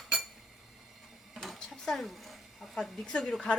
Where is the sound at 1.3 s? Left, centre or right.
Centre.